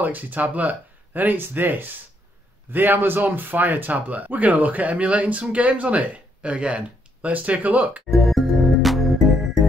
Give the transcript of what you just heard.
Galaxy tablet, then it's this, the Amazon Fire Tablet. We're going to look at emulating some games on it again. Let's take a look.